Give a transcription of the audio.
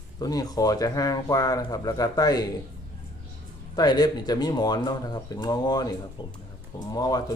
ตัวนี้คอจะห่างกว่านะครับ แล้วก็ใต้เล็บนี่จะมีหมอนเนาะนะครับ เป็นงอๆนี่ครับผมนะครับผมมองว่าตัว